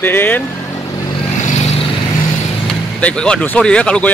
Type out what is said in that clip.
Kita ikut. Waduh, sorry ya kalau gue.